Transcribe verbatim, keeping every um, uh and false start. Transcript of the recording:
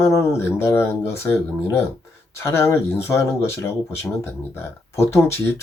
원을 낸다는 것의 의미는 차량을 인수하는 것이라고 보시면 됩니다. 보통 지입